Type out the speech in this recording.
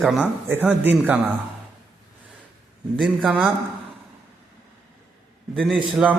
কানা, এখানে দিনকানা, দিনকানা দিন ইসলাম।